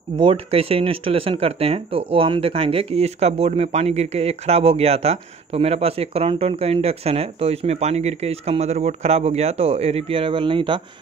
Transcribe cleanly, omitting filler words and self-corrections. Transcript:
Board कैसे installation करते हैं तो वो हम दिखाएंगे कि इसका बोर्ड में पानी गिर के एक ख़राब हो गया था। तो मेरे पास एक क्रॉम्पटन का इंडक्शन है, तो इसमें पानी गिर के इसका मदरबोर्ड ख़राब हो गया, तो ये रिपेयरेबल नहीं था।